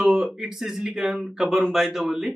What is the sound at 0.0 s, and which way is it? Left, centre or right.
Speech, centre.